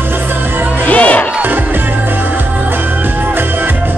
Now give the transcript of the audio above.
Joo.